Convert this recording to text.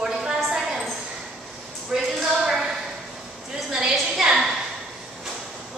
45 seconds. Break is over. Do as many as you can.